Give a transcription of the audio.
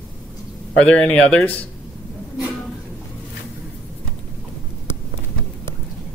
Are there any others? No.